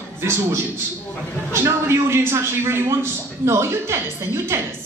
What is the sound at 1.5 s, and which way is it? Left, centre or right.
A man's voice, right.